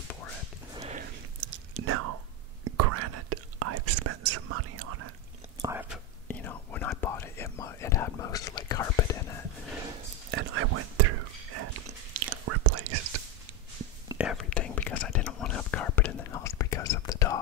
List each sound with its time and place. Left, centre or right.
0.9 s whispering: right
6.2 s whispering: left
10.3 s whispering: right
14.2 s whispering: left